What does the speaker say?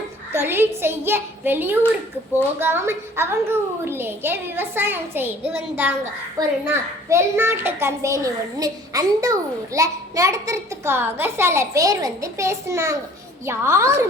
தொழில் செய்ய வெளியூருக்கு போகாம அவங்க ஊர்லேயே விவசாயம் செய்து வந்தாங்க. ஒரு நாள் வெளிநாட்டு கம்பெனி ஒன்று அந்த ஊர்ல நடத்துறதுக்காக சில பேர் வந்து பேசினாங்க. யாரும்.